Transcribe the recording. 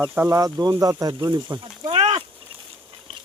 दाताला दोन दात आहेत दोन्ही पण.